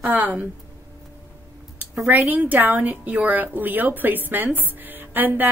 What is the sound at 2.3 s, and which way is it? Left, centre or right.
A woman's voice, right.